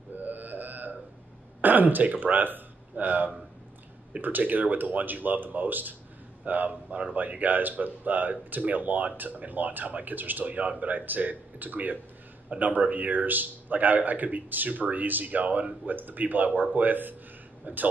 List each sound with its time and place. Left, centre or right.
0.1 s music: right
1.6 s speech: right